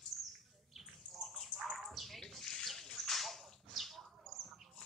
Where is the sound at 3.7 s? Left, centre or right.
Centre.